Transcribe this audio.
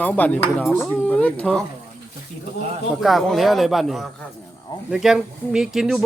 เอาบัดนี้คุณเอาโธ่ ปากกาของแท้เลยบัดนี้ ในแกนมีกินอยู่